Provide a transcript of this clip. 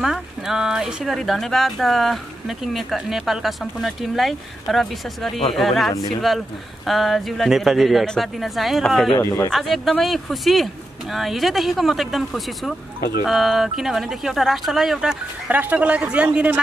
यसै गरी धन्यवाद मेकिङ नेपालका सम्पूर्ण टिमलाई र विशेष गरी राज सिलवाल ज्यूलाई धन्यवाद दिन चाहे। र आज एकदमै खुसी, हिजोदेखिको म त एकदम खुसी छु, किनभनेदेखि एउटा राष्ट्रलाई, एउटा राष्ट्रको लागि ज्यान दिने।